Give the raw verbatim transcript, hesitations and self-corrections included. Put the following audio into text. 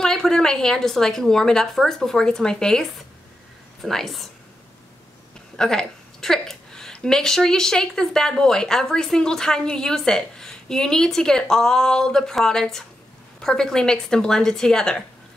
I put it in my hand just so that I can warm it up first before it gets to my face. It's nice. Okay, trick. Make sure you shake this bad boy every single time you use it. You need to get all the product perfectly mixed and blended together.